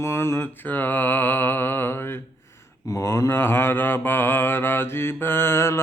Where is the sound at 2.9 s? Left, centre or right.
Left.